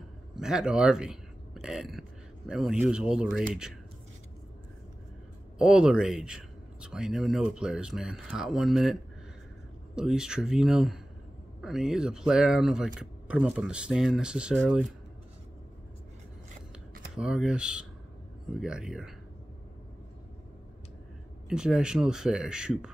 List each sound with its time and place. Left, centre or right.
0.4 s speech: centre
5.6 s speech: centre
9.9 s speech: centre
17.1 s speech: centre
21.5 s speech: centre